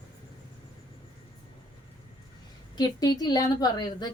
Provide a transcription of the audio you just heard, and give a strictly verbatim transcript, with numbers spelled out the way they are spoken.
കിട്ടിയിട്ടില്ല എന്ന് പറയരുത്.